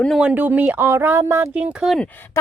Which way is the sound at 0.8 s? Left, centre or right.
Right.